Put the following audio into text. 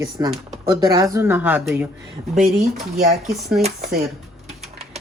Одразу нагадую, беріть якісний сир.